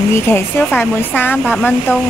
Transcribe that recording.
二期消費滿300蚊都。